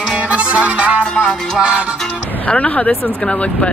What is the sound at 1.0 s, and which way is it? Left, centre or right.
Music, left.